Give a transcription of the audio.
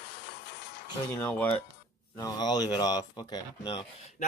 So you know what? No, I'll leave it off. Okay, no.